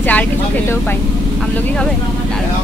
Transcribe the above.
আর কিছু খেতেও পাইনি। আমলকি খাবে?